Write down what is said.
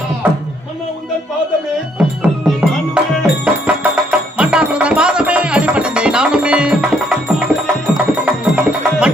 மன்னா உந்தன் பாதமே நானுமே. மன்னார் உந்தன் பாதமே அடிபணிந்தேன் நானுமே.